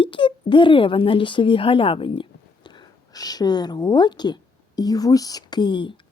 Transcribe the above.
Які дерева на лісовій галявині? Широкі і вузькі.